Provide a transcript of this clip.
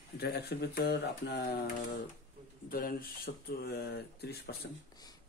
এটা 100-র ভিতর আপনার ধরেন 70-30%।